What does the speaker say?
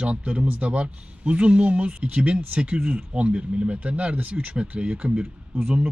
Jantlarımız da var. Uzunluğumuz 2811 mm. Neredeyse 3 metreye yakın bir uzunluk.